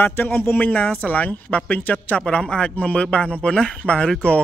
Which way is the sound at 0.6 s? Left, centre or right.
Left.